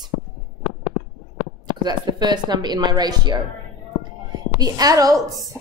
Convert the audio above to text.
because that's the first number in my ratio. The adults